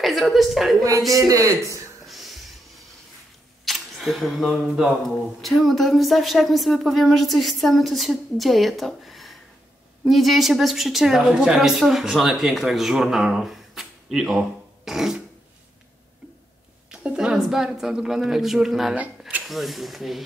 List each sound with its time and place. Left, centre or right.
0.0 s a woman's voice: centre
1.3 s a man's voice: right
2.0 s music: centre
3.6 s a sound: centre
5.0 s a woman's voice: centre
14.9 s a sound: centre
16.9 s a woman's voice: centre
18.9 s cash register: right
19.4 s a woman's voice: centre